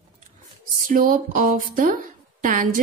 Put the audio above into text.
Slope of the tangent.